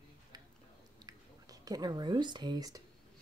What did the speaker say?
I keep getting a rose taste.